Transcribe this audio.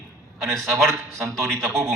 અને સમર્થ સંતોની તપોભૂમિ.